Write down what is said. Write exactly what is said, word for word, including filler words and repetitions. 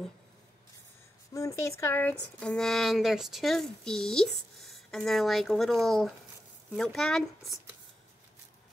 Moon face cards. And then there's two of these. And they're like little notepads.